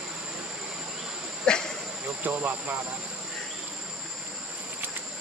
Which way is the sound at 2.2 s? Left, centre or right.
Right.